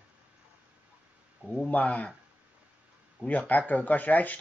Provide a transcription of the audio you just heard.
Kuv mas kuv yog qav kaws koj saib tsis.